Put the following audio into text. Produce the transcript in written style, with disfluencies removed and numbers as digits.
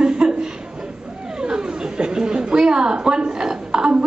We are one.